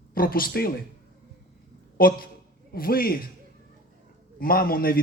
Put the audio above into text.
Пропустили. От ви маму не